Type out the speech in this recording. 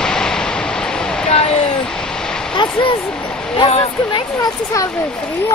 Geil. Hast du das gemerkt? Hat sich auch vibriert.